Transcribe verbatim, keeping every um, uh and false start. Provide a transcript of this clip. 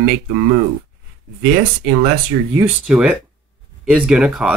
Make the move. This, unless you're used to it, is gonna cause